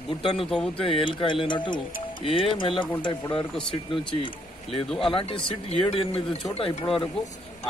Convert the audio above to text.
గుట్టను తవ్వుతే ఎలుక వెళ్ళినట్టు ఏం వెళ్ళకుండా ఇప్పటివరకు సిట్ నుంచి లేదు. అలాంటి సిట్ 7-8 చోట ఇప్పటివరకు.